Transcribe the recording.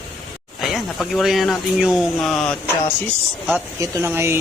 Ayan, napag-iwalay na natin yung chassis at ito na nga.